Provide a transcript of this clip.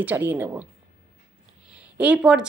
চাড়িয়ে নেব। এই পর্যায়ে।